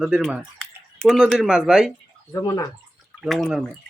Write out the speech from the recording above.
নদীর মাছ। কোন নদীর মাছ ভাই? যমুনা। যমুনার মাছ।